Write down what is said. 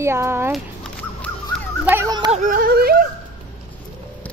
यार। भाई वो।